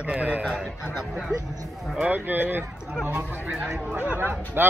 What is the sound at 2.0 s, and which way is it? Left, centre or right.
Speech, right.